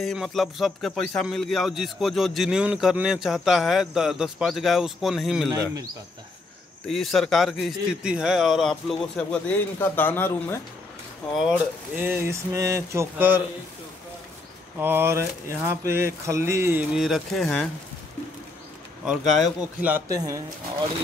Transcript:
ही मतलब सबके पैसा मिल गया और जिसको जो जेन्युइन करने चाहता है 10-5 गाय उसको नहीं मिल रहा है। नहीं मिल पाता है। तो ये सरकार की स्थिति है। और आप लोगों से अवगत, ये इनका दाना रूम है और ये इसमें चोकर और यहाँ पे खल्ली भी रखे हैं और गायों को खिलाते हैं। और।